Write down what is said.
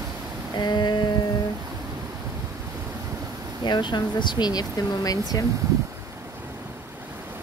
Ja już mam zaćmienie w tym momencie.